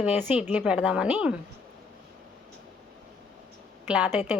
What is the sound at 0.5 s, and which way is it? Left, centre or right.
Speech, centre.